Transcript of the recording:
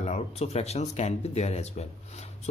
Allowed, so fractions can be there as well. So